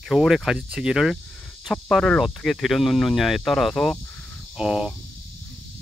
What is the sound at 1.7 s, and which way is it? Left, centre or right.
Speech, centre.